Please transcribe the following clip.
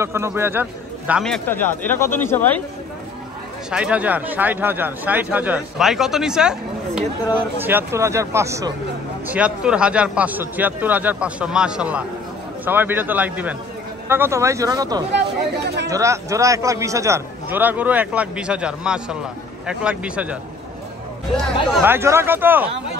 2,90,000। দামি একটা জাত। এটা কত নিছে ভাই? 60,000, 60,000, 60,000। ভাই কত নিছে? 76,500, 76,500, 76,500। মাশাল্লাহ। সবাই ভিডিওতে লাইক দিবেন। জোড়া কত ভাই? জোড়া কত? জোড়া 1,20,000। জোড়া গরু 1,20,000। মাশাল্লাহ, 1,20,000। ভাই জোড়া কত?